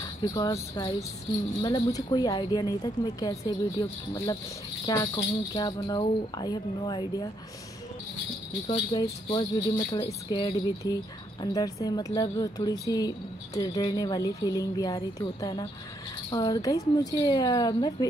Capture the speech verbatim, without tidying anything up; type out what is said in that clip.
Because guys मतलब मुझे कोई आइडिया नहीं था कि मैं कैसे वीडियो मतलब क्या कहूँ क्या बनाऊँ, I have no idea. Because guys first video में थोड़ा स्केर्ड भी थी अंदर से, मतलब थोड़ी सी डरने वाली फीलिंग भी आ रही थी, होता है ना। और गाइस मुझे मैं।